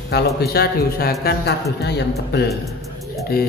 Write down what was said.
Kalau bisa diusahakan kardusnya yang tebel. Jadi